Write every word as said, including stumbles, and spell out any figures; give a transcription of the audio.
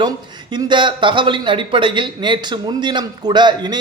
இந்த தகவலின் அடிப்படையில் நேற்று முன்தினம் கூட இணைய.